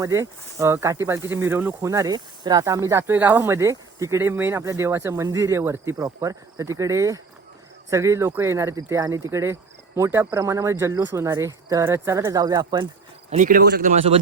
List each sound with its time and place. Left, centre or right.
0.0 s speech: centre